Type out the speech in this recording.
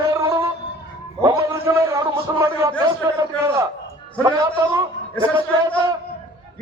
ಮೊಹಮ್ಮದ್ ರಫಿ ಎರಡು ಮುಸಲ್ಮಾನಿಗೆ ದೇಶ ಬೇಕಂತ ಹೇಳ್ದ. ಸರಿ ಆತದು? ಯಶಸ್ವಿ ಆಯ್ತಾ?